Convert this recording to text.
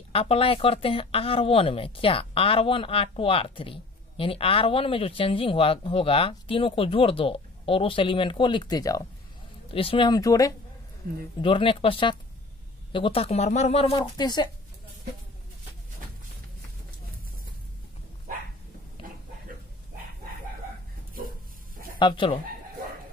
Apply करते हैं R1 में, क्या R1 R2 R3, यानी R1 में जो चेंजिंग होगा तीनों को जोड़ दो और उस एलिमेंट को लिखते जाओ। तो इसमें हम जोड़े, जोड़ने के पश्चात एगो ताक मार मार मार मार से। अब चलो।